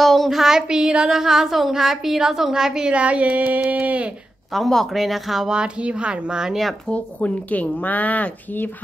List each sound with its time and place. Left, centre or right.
0.0 s a sound: centre
0.4 s a woman's voice: centre
3.0 s a sound: right
3.7 s speech: right
4.6 s speech: centre
5.5 s speech: right
6.9 s speech: left